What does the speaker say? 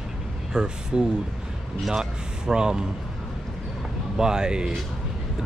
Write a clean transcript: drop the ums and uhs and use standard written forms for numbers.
Her food not from by.